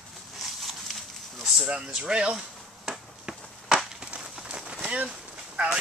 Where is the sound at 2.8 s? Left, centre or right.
Centre.